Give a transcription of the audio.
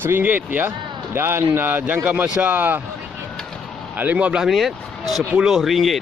RM1 ya. Dan jangka masa 15 minit RM10.